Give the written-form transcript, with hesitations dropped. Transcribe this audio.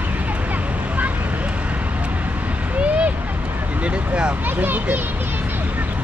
ফেসবুকে।